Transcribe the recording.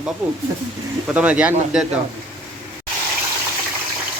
બાપુ, પણ તમે ધ્યાન નથી દેતો.